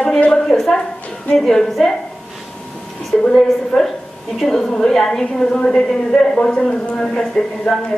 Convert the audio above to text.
Buraya bakıyorsak ne diyor bize? İşte bu L0 yükün uzunluğu, yani yükün uzunluğu dediğimizde bohçanın uzunluğunu kastettiğimizi anlıyoruz.